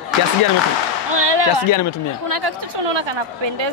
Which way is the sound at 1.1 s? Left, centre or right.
Right.